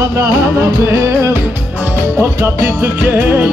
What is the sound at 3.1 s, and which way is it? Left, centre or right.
Music, right.